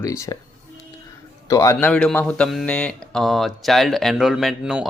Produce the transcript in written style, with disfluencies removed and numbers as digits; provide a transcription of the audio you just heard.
છે. તો આજના વિડીયોમાં હું તમને ચાઇલ્ડ એનરોલમેન્ટનું.